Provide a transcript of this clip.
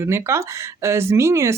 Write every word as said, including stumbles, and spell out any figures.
Керівника е, змінює.